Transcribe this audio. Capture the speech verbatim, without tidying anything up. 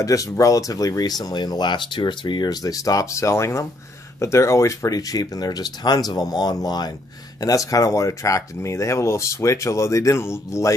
Just relatively recently, in the last two or three years, they stopped selling them, but they're always pretty cheap, and there are just tons of them online. And that's kind of what attracted me. They have a little switch, although they didn't